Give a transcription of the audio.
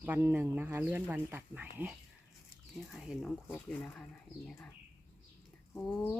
วันหนึ่งนะคะ เลื่อนวันตัดไหม นี่ค่ะ เห็นน้องโคกอยู่นะคะเห็นไหมคะ โอ้